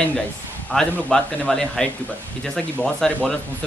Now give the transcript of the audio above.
guys, आज हम लोग बात करने वाले हैं हाइट के ऊपर कि जैसा कि बहुत सारे बॉलर्स मुझसे